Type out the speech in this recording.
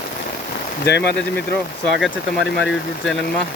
જય માતાજી મિત્રો, સ્વાગત છે તમારી મારી યુટ્યુબ ચેનલમાં.